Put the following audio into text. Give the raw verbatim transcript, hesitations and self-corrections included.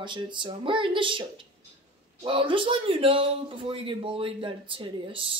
Wash it, so I'm wearing this shirt. Well, just letting you know before you get bullied that it's hideous.